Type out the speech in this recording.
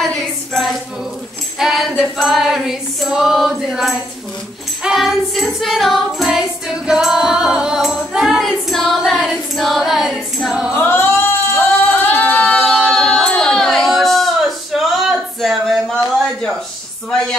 Is frightful, and the fire is so delightful. And since we no place to go, let it snow, let it snow, let it snow. О, що це ви, молодіж, своє